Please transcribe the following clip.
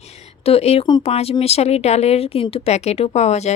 তো এরকম পাঁচ মেশালি ডালের কিন্তু প্যাকেটও পাওয়া যায়।